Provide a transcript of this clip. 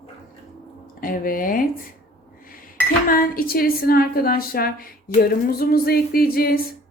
Evet. Hemen içerisine arkadaşlar yarım muzumuzu ekleyeceğiz.